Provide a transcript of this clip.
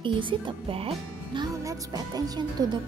Is it a bag? Now let's pay attention to the